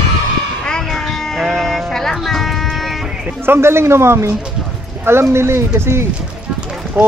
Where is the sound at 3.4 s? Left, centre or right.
Right.